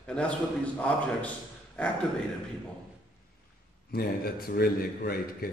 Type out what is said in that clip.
And that's what these objects activate in people. Yeah, that's really great.